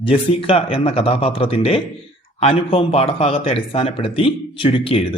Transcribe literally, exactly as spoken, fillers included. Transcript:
Jessica എന്ന കഥാപാത്രത്തിന്റെ അനുഭവം പാഠഭാഗത്തെ അടിസ്ഥാനപ്പെടുത്തി ചുരുക്കി എഴുതുക.